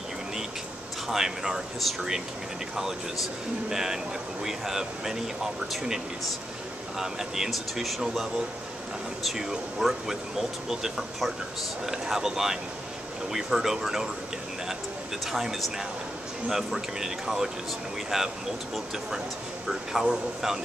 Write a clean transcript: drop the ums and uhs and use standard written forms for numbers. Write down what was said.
Unique time in our history in community colleges, and we have many opportunities at the institutional level to work with multiple different partners that have aligned. We've heard over and over again that the time is now for community colleges, and we have multiple different very powerful foundations.